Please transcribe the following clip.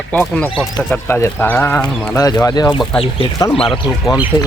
કોક ને કોક તો કરતા જતા. હા, મારે જવા દે બકાજી શેઠ પણ મારે થોડું કોમ છે.